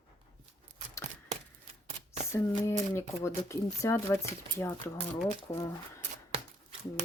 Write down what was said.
Синельниково до кінця 25-го року.